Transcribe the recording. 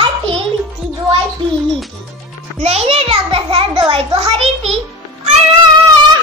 पीली थी, दवाई पीली थी। नहीं नहीं डॉक्टर साहब, दवाई तो हरी थी। अरे!